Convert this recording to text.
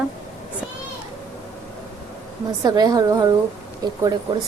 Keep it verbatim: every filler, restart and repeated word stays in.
मग सगळे हळूहळू एकोड एकोड.